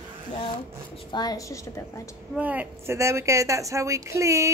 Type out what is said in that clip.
No, it's fine. It's just a bit red. Right, so there we go. That's how we clean.